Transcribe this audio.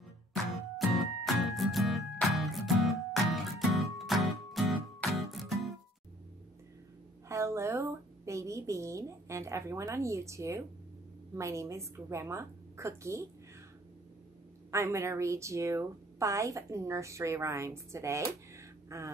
Hello, Baby Bean and everyone on YouTube. My name is Grandma Cookie. I'm going to read you 5 nursery rhymes today.